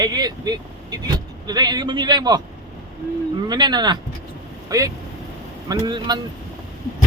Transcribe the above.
อีกอีกอีกอีกแรงอีกมันมีแรงบ่ มันไม่แน่นนะ เอาอีก มัน